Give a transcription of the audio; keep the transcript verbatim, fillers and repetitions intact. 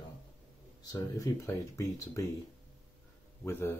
So if you played B to B with a